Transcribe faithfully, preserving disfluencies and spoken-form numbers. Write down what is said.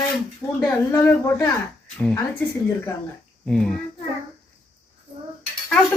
பூண்டு எல்லாமே போட்டு அரைச்சி செஞ்சுருக்காங்க. ம். சாப்பிட்டு.